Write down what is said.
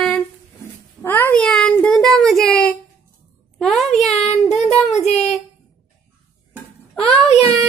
ओ वियान ढूंढो मुझे, ओ वियान ढूंढो मुझे, ओ वियान।